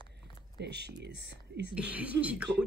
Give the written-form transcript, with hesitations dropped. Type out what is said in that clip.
There she is. Isn't she gorgeous?